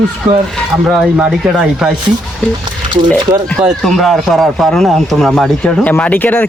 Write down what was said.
পুরস্কার আমরা এই মাটি কাটাই পাইছি। পুরস্কার কয় তোমরা আর করার পারো না, এখন তোমরা মাটি কাটো। মাটি কাটার।